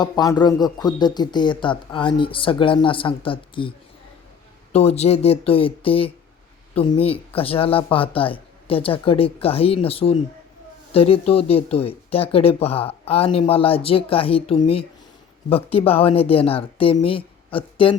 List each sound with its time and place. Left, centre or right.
0.0 s speech: centre
4.7 s speech: left